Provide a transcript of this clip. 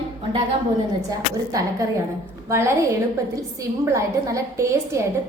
ഉണ്ടാക്കാൻ പോകുന്നതെന്ന് വെച്ചാൽ ഒരു തലക്കറിയാണ്. വളരെ എളുപ്പത്തിൽ സിമ്പിളായിട്ട് നല്ല ടേസ്റ്റി ആയിട്ട്.